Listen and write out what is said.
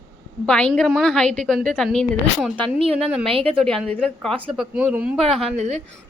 பயங்கரமான ஹைட்டுக்கு வந்துட்டு தண்ணி இருந்தது. ஸோ அந்த தண்ணி வந்து அந்த மேகத்தோடைய அந்த இதில் கிராஸில் பார்க்கும்போது ரொம்ப அழகாக இருந்தது.